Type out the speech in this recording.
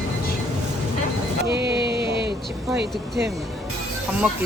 예, 지파이 득템. 밥 먹기.